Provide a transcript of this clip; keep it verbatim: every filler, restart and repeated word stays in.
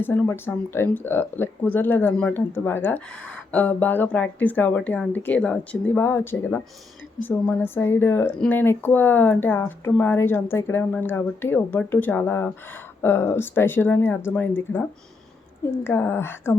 చేశాను, but some times like కుదరలేదు అనమాట అంత బాగా. బాగా ప్రాక్టీస్ కాబట్టి ఆంటీకి ఇలా వచ్చింది, బాగా వచ్చాయి కదా. సో మన సైడ్ నేను ఎక్కువ అంటే ఆఫ్టర్ మ్యారేజ్ అంతా ఇక్కడే ఉన్నాను కాబట్టి ఒబ్బట్టు చాలా స్పెషల్ అని అర్థమైంది ఇక్కడ. ఇంకా.